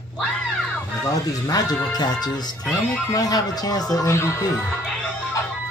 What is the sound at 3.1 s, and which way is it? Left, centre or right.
Speech, left.